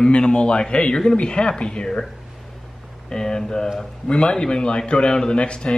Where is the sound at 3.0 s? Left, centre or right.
Centre.